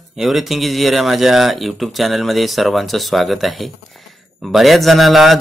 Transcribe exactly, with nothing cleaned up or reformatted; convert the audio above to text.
Everything is here या माझ्या YouTube चॅनलमध्ये सर्वांचं स्वागत आहे. बऱ्याच जणाला.